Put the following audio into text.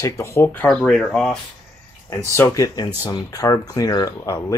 Take the whole carburetor off and soak it in some carb cleaner